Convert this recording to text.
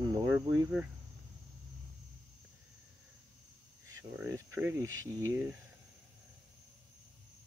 Orbweaver. Sure is pretty, she is.